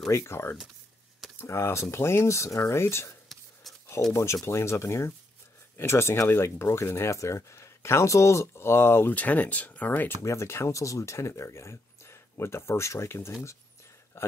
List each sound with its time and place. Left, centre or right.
0.2 s speech: left
1.4 s speech: left
9.1 s speech: left
10.2 s speech: left